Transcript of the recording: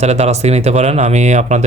তাহলে দারাজ থেকে নিতে পারেন। আমি আপনাদের।